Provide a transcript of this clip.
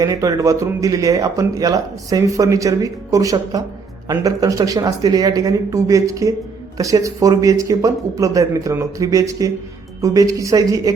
ठिकाणी toilet bathroom दिलेली आहे. आपण याला सेमी फर्निचर बी करू शकता. अंडर कन्स्ट्रक्शन असलेले या ठिकाणी 2 BHK तसेच 4 BHK पण उपलब्ध आहेत मित्रांनो. 3 BHK, 2 BHK size ही.